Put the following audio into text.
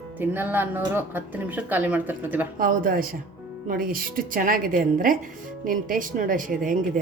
ತಿನ್ನಲ್ಲ ಅನ್ನೋರು 10 ನಿಮಿಷಕ್ಕೆ ಖಾಲಿ ಮಾಡ್ತಾರೆ ಪ್ರತಿಭಾ. ಹೌದು ಆಶಾ, ನೋಡಿ ಎಷ್ಟು ಚೆನ್ನಾಗಿದೆ ಅಂದರೆ. ನೀನು ಟೇಸ್ಟ್ ನೋಡಿ ಆಶಾ, ಇದೆ ಹೆಂಗಿದೆ.